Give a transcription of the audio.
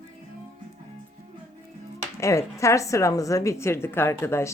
Evet, ters sıramızı bitirdik arkadaşlar.